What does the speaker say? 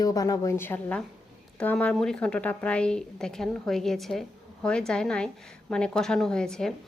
বানাবো ইনশাল্লাহ। তো আমার মুড়িঘণ্টটা প্রায় দেখেন হয়ে গিয়েছে, হয়ে যায় নাই মানে কষানো হয়েছে।